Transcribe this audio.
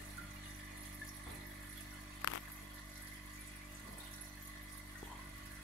(no speech)